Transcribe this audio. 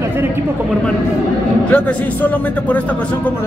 Hacer equipo como hermanos. Creo que sí, solamente por esta ocasión, como lo